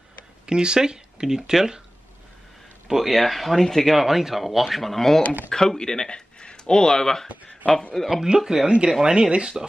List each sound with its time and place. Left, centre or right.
0.5 s speech: right
2.9 s speech: centre
8.1 s speech: centre